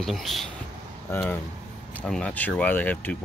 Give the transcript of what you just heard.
I'm not sure why they have two.